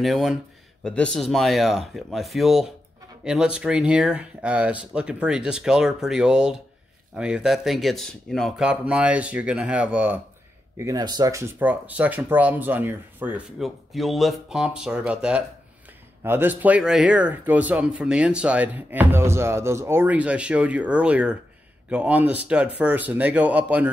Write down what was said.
New one, but this is my fuel inlet screen here. It's looking pretty discolored, pretty old. I mean, if that thing gets, you know, compromised, you're gonna have suction problems on your fuel lift pump. Sorry about that. Now this plate right here goes on from the inside, and those O-rings I showed you earlier go on the stud first, and they go up